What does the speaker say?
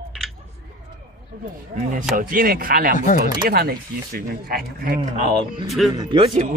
你手机那看两部手机，他那棋水平太高了，尤其。